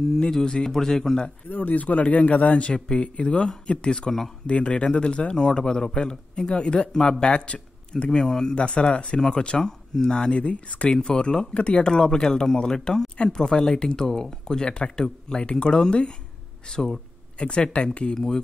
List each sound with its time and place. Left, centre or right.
0.1 s a man's voice: centre
1.5 s a man's voice: left
4.5 s speech: left
5.4 s speech: left
5.9 s speech: left
8.2 s a man's voice: centre
8.5 s speech: left
9.6 s speech: centre
10.0 s speech: left
10.4 s a man's voice: left
11.0 s speech: left
11.8 s speech: left
17.4 s speech: left
18.1 s speech: centre